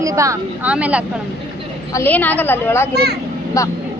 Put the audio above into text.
ಬಾ, ಆಮೇಲೆ ಹಾಕೋಣ. ಅಲ್ಲೇನಾಗಲ್ಲ, ಅಲ್ಲಿ ಒಳಗಿರುತ್ತೆ, ಬಾ.